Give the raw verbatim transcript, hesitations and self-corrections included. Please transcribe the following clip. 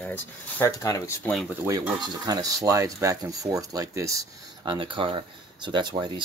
Guys, it's hard to kind of explain, but the way it works is it kind of slides back and forth like this on the car. So that's why these